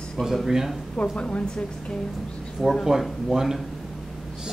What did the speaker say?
What was that, Brianna? 4.16K. 4.1.